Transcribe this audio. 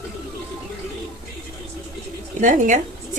இதை நீங்கள்